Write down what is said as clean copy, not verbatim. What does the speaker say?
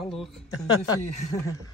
Tá louco. Mas enfim.